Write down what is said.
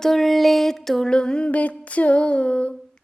തുള്ളി തുളുമ്പിച്ചു.